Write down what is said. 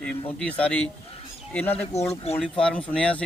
ٹیم پہنچی ساری۔ ایہناں دے کول پولٹری فارم سنیا سی۔